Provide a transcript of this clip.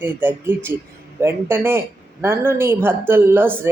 తగ్గించి వెంటనే నన్ను నీ భక్తుల్లో.